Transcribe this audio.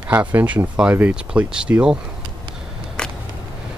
Half inch and 5/8 plate steel.